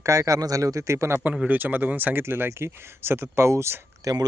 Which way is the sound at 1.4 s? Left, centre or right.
Right.